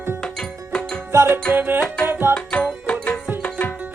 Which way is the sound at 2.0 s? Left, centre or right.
Right.